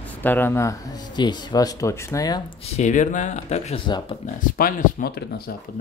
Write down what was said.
Сторона здесь восточная, северная, а также западная. Спальня смотрит на западную.